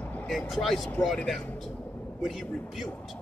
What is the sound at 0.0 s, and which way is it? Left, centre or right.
Vehicle, left.